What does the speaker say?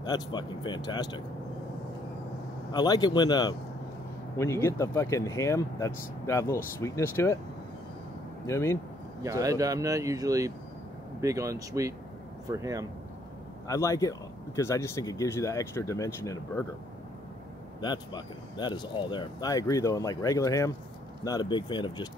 That's fucking fantastic. I like it when you get the fucking ham that's got a little sweetness to it. You know what I mean? Yeah, I'm not usually big on sweet for ham. I like it because I just think it gives you that extra dimension in a burger. That is all there. I agree though, in like regular ham, not a big fan of just